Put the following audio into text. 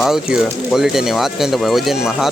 ભાવ થયો. ક્વોલિટીની વાત કરીએ તો ભાઈ, વજનમાં.